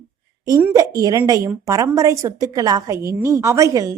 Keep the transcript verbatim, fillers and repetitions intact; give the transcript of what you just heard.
இந்த இரண்டையும் பரம்பரை சொத்துக்களாக எண்ணி அவைகள்.